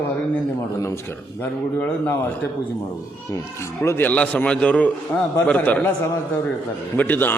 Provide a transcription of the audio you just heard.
ಹೊರಗಿನಿಂದ ಮಾಡೋದು. ನಮಸ್ಕಾರ. ಗರ್ಭಗುಡಿ ಒಳಗೆ ನಾವು ಅಷ್ಟೇ ಪೂಜೆ ಮಾಡೋದು. ಉಳಿದ ಎಲ್ಲ ಸಮಾಜದವರು ಬರ್ತಾರೆ, ಎಲ್ಲ ಸಮಾಜದವ್ರು ಇರ್ತಾರೆ. ಬಟ್ ಇದು.